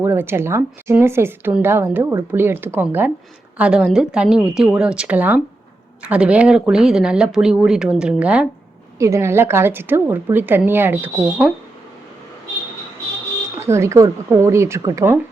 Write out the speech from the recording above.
ஊற வச்சிடலாம். சின்ன சைஸ் துண்டாக வந்து ஒரு புளி எடுத்துக்கோங்க. அதை வந்து தண்ணி ஊற்றி ஊற வச்சுக்கலாம். அது வேகிறக்குள்ளேயும் இது நல்லா புளி ஊறிட்டு வந்துருங்க. இது நல்லா கரைச்சிட்டு ஒரு புளி தண்ணியாக எடுத்துக்குவோம். அது வரைக்கும் ஒரு பக்கம் ஊறிட்டு இருக்கட்டும்.